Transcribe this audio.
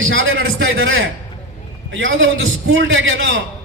ಶಾಲೆ ನಡೆಸ್ತಾ ಇದ್ದಾರೆ. ಯಾವುದೋ ಒಂದು ಸ್ಕೂಲ್ ಡೇಗೇನೋ.